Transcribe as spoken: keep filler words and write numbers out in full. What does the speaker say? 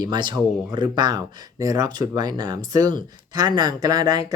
มาโชว์หรือเปล่าในรอบชุดว่ายน้ำซึ่งถ้านางกล้าได้